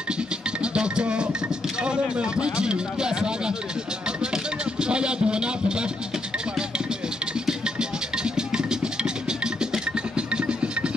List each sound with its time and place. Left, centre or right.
0.7 s music: right
1.9 s speech: right
4.7 s speech: right